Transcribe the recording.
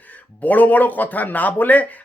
বড় বড় কথা না বলে।